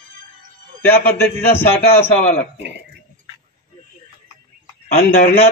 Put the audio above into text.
त्या पद्धतीचा साठा असावा लागतो. आणि धरणात.